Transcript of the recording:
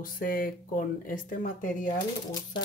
Usé con este material, usa.